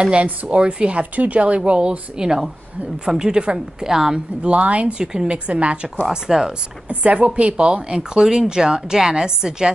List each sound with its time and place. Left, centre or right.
0.0 s speech: right
1.1 s speech: right
1.6 s speech: right
4.4 s speech: right
4.9 s speech: centre
5.3 s speech: right
6.0 s speech: centre
6.9 s speech: right; by 9.7 s centre